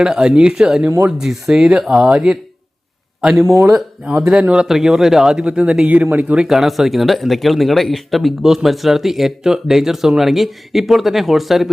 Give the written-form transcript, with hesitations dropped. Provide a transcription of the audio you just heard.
Aneesh, Anumol, Gizele, Aryan, Anumol, Adila Noora തുടങ്ങിയവരുടെ ഒരു ആധിപത്യം തന്നെ ഈ ഒരു മണിക്കൂറിൽ കാണാൻ സാധിക്കുന്നുണ്ട്. എന്തൊക്കെയാണ് നിങ്ങളുടെ ഇഷ്ട ബിഗ് ബോസ് മത്സരാർത്ഥി ഏറ്റവും ഡേഞ്ചർ സോണിലാണെങ്കിൽ ഇപ്പോൾ തന്നെ ഹോട്ട്സ്റ്റാർ.